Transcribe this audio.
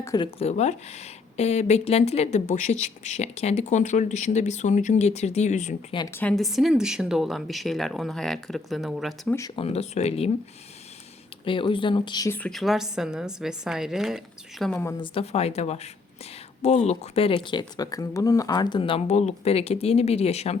Kırıklığı var. Beklentileri de boşa çıkmış. Yani kendi kontrolü dışında bir sonucun getirdiği üzüntü. Yani kendisinin dışında olan bir şeyler onu hayal kırıklığına uğratmış. Onu da söyleyeyim. O yüzden o kişiyi suçlarsanız vesaire suçlamamanızda fayda var. Bolluk, bereket, bakın bunun ardından bolluk, bereket, yeni bir yaşam.